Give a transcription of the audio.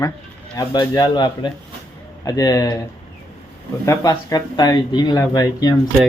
આ બાજુ ચાલો, આપણે આજે તપાસ કરતા આવી ઢીંગલાભાઈ કેમ છે.